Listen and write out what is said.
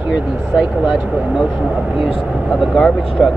Hear the psychological, emotional abuse of a garbage truck.